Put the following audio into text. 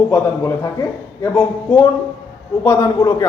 উপাদান বলে থাকে এবং কোন উপাদানগুলোকে।